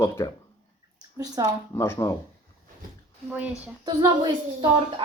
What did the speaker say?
Słodkie. Wiesz co? Marshmallow. Boję się. To znowu jest tort.